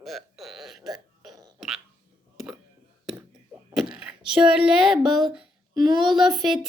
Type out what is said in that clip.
Şöyle Muğla Fethi.